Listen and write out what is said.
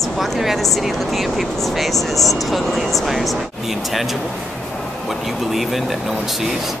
Walking around the city looking at people's faces totally inspires me. The intangible, what you believe in that no one sees.